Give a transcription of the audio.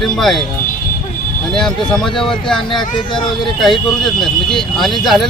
पाठिंबा आहे आणि आमच्या समाजावरती अन्याय अत्याचार वगैरे काही करू देत नाहीत. म्हणजे आणि झालेलं.